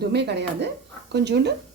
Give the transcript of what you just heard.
எதுவுமே கிடையாது. கொஞ்சோண்டு.